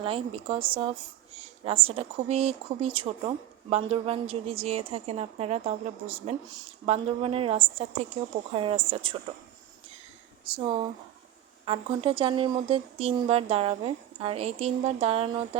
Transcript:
Because of রাস্তাটা খুবই খুবই ছোট। বান্দরবান যদি যেয়ে থাকেন আপনারা তাহলে বুঝবেন, বান্দরবানের রাস্তা থেকেও পোখারার রাস্তা ছোট। সো 8 ঘন্টা জার্নির মধ্যে তিনবার দাঁড়াবে, আর এই তিনবার দাঁড়ানোটা।